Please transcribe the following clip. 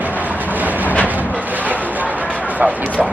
เสาร์ที่2